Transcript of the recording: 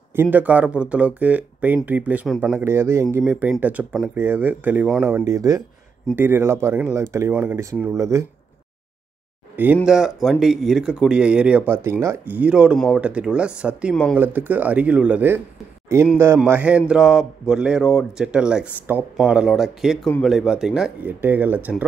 இந்த காரை பொறுத்தளவுக்கு பெயிண்ட் ரீப்ளேஸ்மெண்ட் பண்ண கிடையாது, எங்கேயுமே பெயிண்ட் டச்சப் பண்ண கிடையாது. தெளிவான வண்டி இது. இன்டீரியரெல்லாம் பாருங்கள், நல்லா தெளிவான கண்டிஷனில் உள்ளது. இந்த வண்டி இருக்கக்கூடிய ஏரியா பார்த்தீங்கன்னா ஈரோடு மாவட்டத்தில் உள்ள சத்தியமங்கலத்துக்கு அருகில் உள்ளது. இந்த மஹேந்திரா பொலேரோ ZLX top மாடலோட கேட்கும் விலை பார்த்தீங்கன்னா 8.25 லட்சம் ரூபா.